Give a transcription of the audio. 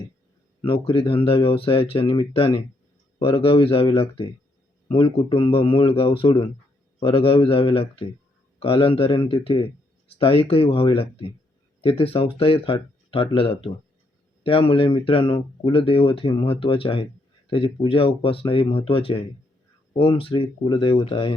नोकरी, धंदा, व्यवसायाच्या निमित्ताने परगावी जावे लागते. मूळ कुटुंब, मूळ गाव सोडून परगावी जावे लागते. कालांतराने तेथे स्थायिकही व्हावे लागते. तेथे संस्थाही थाटला जातो. त्यामुळे मित्रांनो, कुलदैवत हे महत्त्वाचे आहेत. त्याची पूजा उपासना ही महत्त्वाची आहे. ओम श्री कुलदैवताय.